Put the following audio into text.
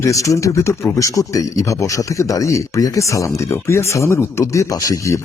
রেস্টুরেন্টের ভেতর প্রবেশ করতেই ইভা বসা থেকে দাঁড়িয়ে প্রিয়াকে সালাম দিল। প্রিয়া সালামের উত্তর দিয়ে পাশে গিয়ে